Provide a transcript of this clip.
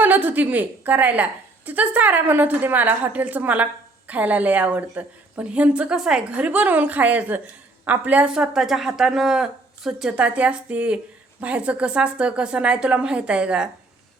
म्हणत होती मी करायला. तिथंच तारा म्हणत होती मला हॉटेलचं मला खायला लय आवडतं, पण ह्यांचं कसं आहे, घरी बनवून खायचं, आपल्या स्वतःच्या हातानं स्वच्छता ती असते. बाहेरचं कसं असतं कसं नाही तुला माहीत आहे का?